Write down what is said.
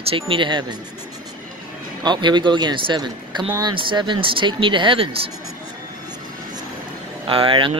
Take me to heaven. Oh, here we go again, 7. Come on, sevens, take me to heavens. Alright, I'm going